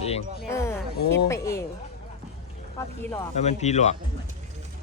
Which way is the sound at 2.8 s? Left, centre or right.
Centre.